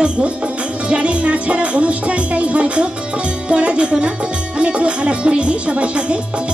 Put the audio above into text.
যাদের না ছাড়া অনুষ্ঠানটাই হয়তো করা যেত না। আমি একটু আলাপ করিয়ে দিই সবার সাথে।